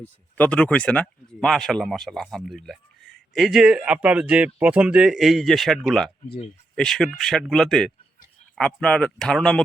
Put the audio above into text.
ততটুকু হয়েছে না? মাশাল্লাহ মাশাল্লাহ, আলহামদুলিল্লাহ। এই যে আপনার যে প্রথম যে এই যে শেডগুলা, এই শেডগুলাতে আপনার ধারণা।